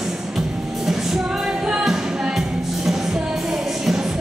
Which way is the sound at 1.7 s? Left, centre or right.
Centre.